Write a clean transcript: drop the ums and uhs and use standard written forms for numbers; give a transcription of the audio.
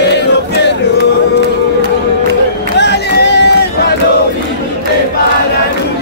No pierdo. Dale, cuando viniste para.